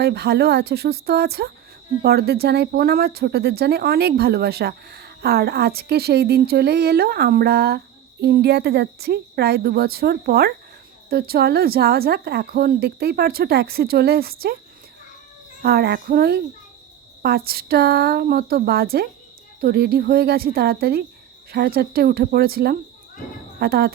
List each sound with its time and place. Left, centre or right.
0.0 s speech: right
15.6 s speech: right